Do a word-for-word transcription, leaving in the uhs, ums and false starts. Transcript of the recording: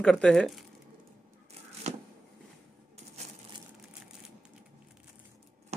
करते हैं।